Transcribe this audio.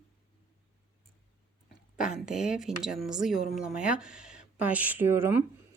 Ben de fincanınızı yorumlamaya başlıyorum.